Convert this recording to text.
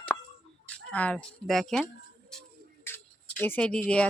আর দেখেন এই সাইডে যে।